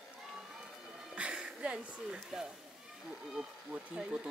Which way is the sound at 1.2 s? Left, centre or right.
Centre.